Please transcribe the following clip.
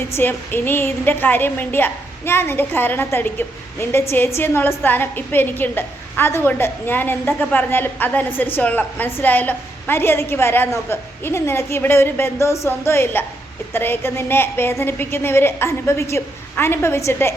നിശ്ചയം. ഇനി ഇതിന്റെ കാര്യം വേണ്ടിയാ ഞാൻ നിന്റെ കരണത്തടിക്കും. നിന്റെ ചേച്ചി എന്നുള്ള സ്ഥാനം ഇപ്പം എനിക്കുണ്ട്. അതുകൊണ്ട് ഞാൻ എന്തൊക്കെ പറഞ്ഞാലും അതനുസരിച്ചോളാം. മനസ്സിലായല്ലോ? മര്യാദയ്ക്ക് വരാൻ നോക്ക്. ഇനി നിനക്ക് ഇവിടെ ഒരു ബന്ധവും സ്വന്തവും ഇല്ല. ഇത്രയൊക്കെ നിന്നെ വേദനിപ്പിക്കുന്നവർ അനുഭവിക്കും. അനുഭവിച്ചിട്ട്.